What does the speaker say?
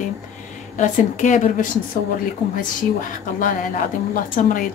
راه تنكابر باش نصور لكم هادشي، وحق الله العظيم الله تمريض.